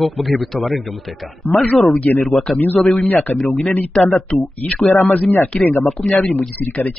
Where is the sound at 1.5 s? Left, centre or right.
Left.